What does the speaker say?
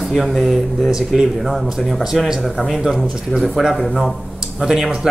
De desequilibrio, ¿no? Hemos tenido ocasiones, acercamientos, muchos tiros de fuera, pero no teníamos claro.